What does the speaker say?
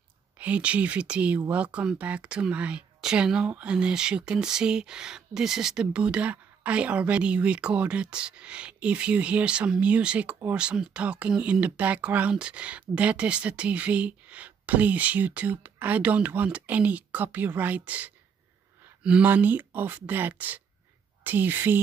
Hey GVT, welcome back to my channel, and as you can see, this is the Buddha I already recorded. If you hear some music or some talking in the background, that is the TV. Please YouTube, I don't want any copyright money of that TV.